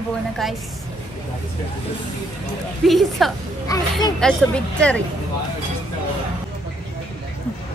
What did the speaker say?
പോകുന്ന guys. Pizza. That's a victory.